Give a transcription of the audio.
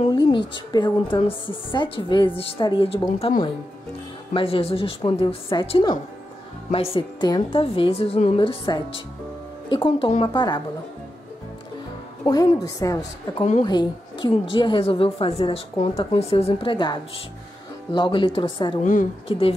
Um limite, perguntando se 7 vezes estaria de bom tamanho. Mas Jesus respondeu: 7 não, mas 70 vezes o número 7. E contou uma parábola. O reino dos céus é como um rei que um dia resolveu fazer as contas com os seus empregados. Logo lhe trouxeram um que devia